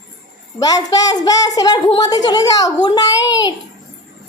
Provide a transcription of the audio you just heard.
ব্যাস ব্যাস ব্যাস, এবার ঘুমাতে চলে যাও। Good night.